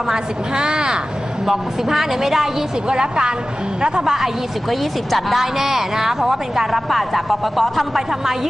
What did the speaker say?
มาณ 15 บอก 15 เนี่ยไม่ได้ 20 ก็แล้วกัน รัฐบาลอ่ะ20 ก็ 20 จัดได้แน่นะ เพราะว่าเป็นการรับปากจากกกตทำไปทำมา